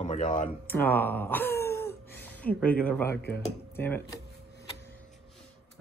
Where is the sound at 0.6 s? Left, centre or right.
Centre.